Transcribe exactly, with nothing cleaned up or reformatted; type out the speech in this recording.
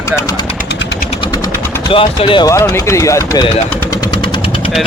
શ્વાસ ચડ્યો, વારો નીકળી ગયો આજ ફેરેલા.